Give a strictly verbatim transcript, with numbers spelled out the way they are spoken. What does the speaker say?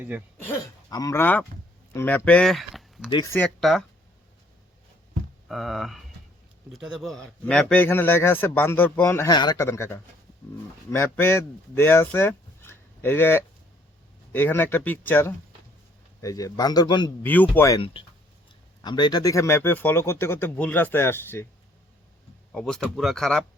এই যে আমরা ম্যাপে দেখছি একটা, দুটা দেবো আর। ম্যাপে এখানে লেখা আছে বান্দরবন। হ্যাঁ, আরেকটা দেন কাকা। ম্যাপে দেয়া আছে, এই যে এখানে একটা পিকচার, এই যে বান্দরবন ভিউ পয়েন্ট। আমরা এটা দেখে ম্যাপে ফলো করতে করতে ভুল রাস্তায় আসছি, অবস্থা পুরো খারাপ।